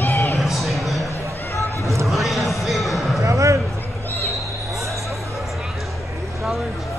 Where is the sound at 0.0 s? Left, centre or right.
Left.